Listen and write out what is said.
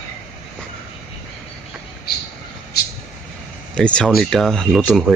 এই ছাউনিটা নতুন হয়ে।